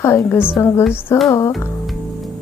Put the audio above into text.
Ay, gustong gusto.